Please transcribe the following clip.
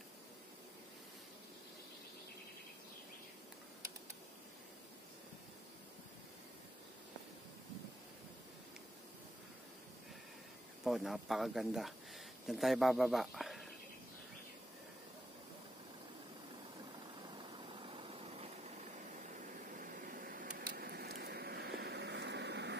Po, napakaganda. Diyan tayo bababa.